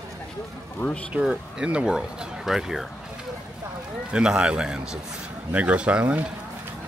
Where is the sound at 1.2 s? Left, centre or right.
Centre.